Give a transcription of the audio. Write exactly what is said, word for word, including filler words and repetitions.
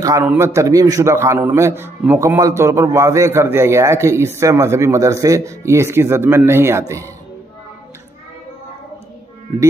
कानून में, तरमीम शुदा कानून में मुकम्मल तौर पर वाज़ेह कर दिया गया है कि इससे मजहबी मदरसे ये इसकी ज़द में नहीं आते हैं। डी।